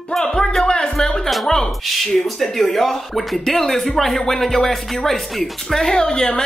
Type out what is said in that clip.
Bro, bring your ass, man. We gotta roll. Shit, what's that deal, y'all? What the deal is, we right here waiting on your ass to get ready still. Man, hell yeah, man.